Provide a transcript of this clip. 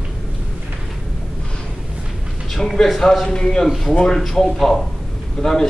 1946년 9월 총파업, 그 다음에